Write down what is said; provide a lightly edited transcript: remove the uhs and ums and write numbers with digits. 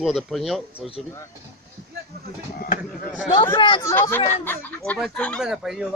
国的朋友在这里。 No friends, no friends. 我们中国的朋友。